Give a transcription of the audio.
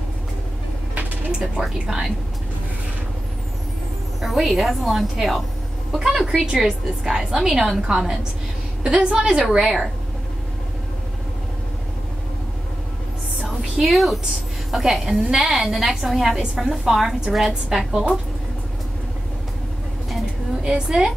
He's a porcupine. Or wait, it has a long tail. What kind of creature is this, guys? Let me know in the comments. But this one is a rare. So cute. Okay, and then the next one we have is from the farm. It's red speckled. And who is it?